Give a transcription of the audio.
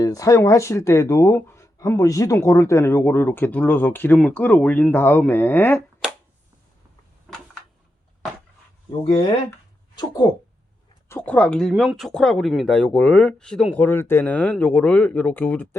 사용하실 때도 한번 시동 걸을 때는 요거를 이렇게 눌러서 기름을 끌어올린 다음에 요게 초코락, 일명 초코락울입니다. 요걸 시동 걸을 때는 요거를 이렇게